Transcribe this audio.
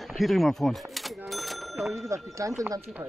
Hier drüben, mein Freund. Ja, wie gesagt, die kleinste im ganzen Teich.